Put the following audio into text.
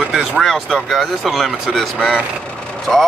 With this rail stuff, guys, there's a limit to this, man. So